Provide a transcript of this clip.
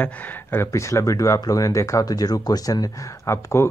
अगर पिछला वीडियो आप लोगों ने देखा हो तो जरूर क्वेश्चन आपको।